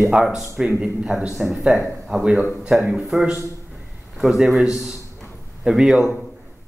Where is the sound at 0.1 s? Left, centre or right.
Centre.